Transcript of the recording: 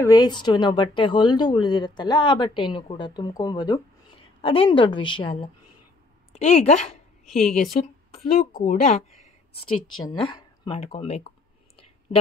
Waste ನಾವು ಬಟ್ಟೆ ಹೊಲಿದು ಉಳಿದಿರುತ್ತಲ್ಲ, ಆ ಬಟ್ಟೆಯನ್ನು ಕೂಡ ತುಂಬ್ಕೊಬೋದು, ಅದೇನು ದೊಡ್ಡ ವಿಷಯ ಅಲ್ಲ. ಈಗ ಹೀಗೆ ಸುತ್ತಲೂ ಕೂಡ ಸ್ಟಿಚ್ಚನ್ನು ಮಾಡ್ಕೊಬೇಕು.